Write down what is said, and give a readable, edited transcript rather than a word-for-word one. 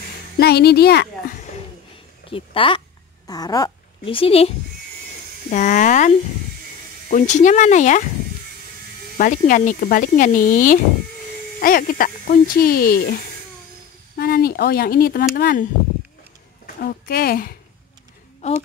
Nah, ini dia. Kita taruh di sini. Dan kuncinya mana ya? Balik nggak nih? Kebalik nggak nih? Ayo kita kunci. Mana nih? Oh, yang ini teman-teman. Oke.